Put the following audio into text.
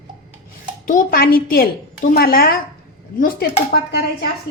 तूप आणि तेल तुम्हाला नुसते तुपात करायचे असले.